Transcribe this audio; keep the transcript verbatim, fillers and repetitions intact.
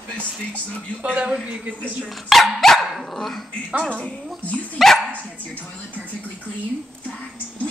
Oh, that would be a good picture. You think bleach gets your toilet perfectly clean? Fact.